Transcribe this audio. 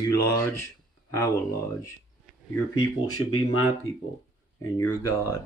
You lodge, I will lodge. Your people shall be my people, and your God,